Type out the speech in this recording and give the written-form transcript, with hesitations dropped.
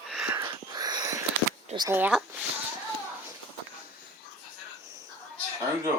주세요. 강영주.